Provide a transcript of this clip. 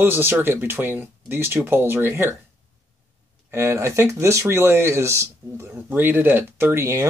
Close the circuit between these two poles right here. And I think this relay is rated at 30 amps.